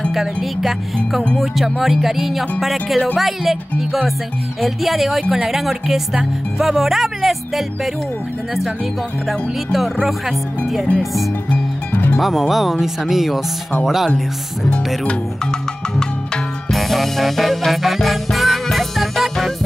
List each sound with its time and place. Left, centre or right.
0.1 s speech: centre
9.3 s speech: centre
11.9 s music: left
12.2 s speech: centre
16.7 s music: centre